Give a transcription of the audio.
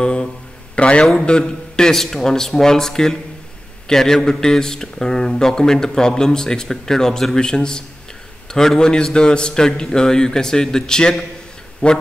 Try out the test on a small scale, carry out the test, document the problems, expected observations. Third one is the study, you can say the check what.